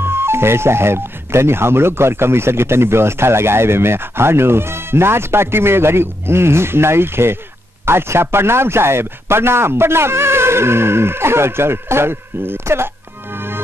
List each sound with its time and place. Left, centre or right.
0.0 s speech: right